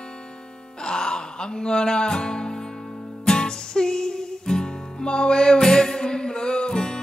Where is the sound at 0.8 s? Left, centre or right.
Left.